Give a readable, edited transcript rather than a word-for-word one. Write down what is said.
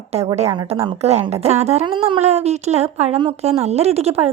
കൂടെയാണ് കേട്ടോ നമുക്ക് വേണ്ടത്. സാധാരണ നമ്മൾ വീട്ടിൽ പഴമൊക്കെ നല്ല രീതിക്ക്.